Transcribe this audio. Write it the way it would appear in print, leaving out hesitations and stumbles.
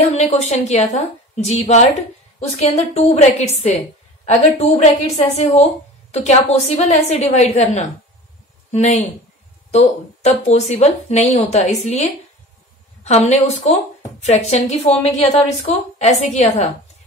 हमने क्वेश्चन किया था जी पार्ट, उसके अंदर 2 ब्रैकेट्स थे। अगर 2 ब्रैकेट्स ऐसे हो तो क्या पॉसिबल है ऐसे डिवाइड करना? नहीं, तो तब पॉसिबल नहीं होता, इसलिए हमने उसको फ्रैक्शन की फॉर्म में किया था और इसको ऐसे किया था।